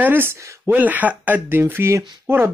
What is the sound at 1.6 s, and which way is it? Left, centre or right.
Speech, right.